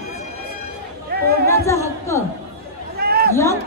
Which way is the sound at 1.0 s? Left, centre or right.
Right.